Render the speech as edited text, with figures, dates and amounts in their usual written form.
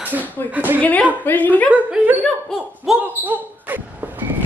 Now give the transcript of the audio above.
Wait, where are you gonna go? Where are you gonna go? Where are you gonna go? Whoa, whoa, whoa.